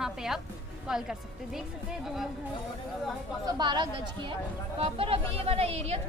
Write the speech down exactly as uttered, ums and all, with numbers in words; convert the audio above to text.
पे आप कॉल कर सकते हैं। देख सकते हैं दोनों घर एक सौ बारह गज की है। प्रॉपर अभी ये वाला एरिया।